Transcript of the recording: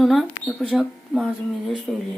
Yapacak malzemeleri söyleyelim.